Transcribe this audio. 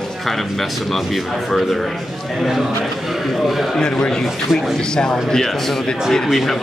kind of mess them up even further. In other words, you tweak the sound just a little bit. We have.